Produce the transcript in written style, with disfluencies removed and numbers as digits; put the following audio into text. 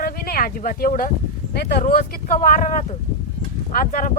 बी नाही अजिबात एवढं, नाही तर रोज कितकं वारं राहतं. आज जरा.